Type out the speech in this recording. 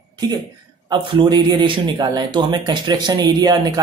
ठीक है, अब floor area ratio निकालना है तो हमें कंस्ट्रक्शन एरिया